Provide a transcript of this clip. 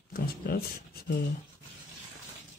Cancel that. So.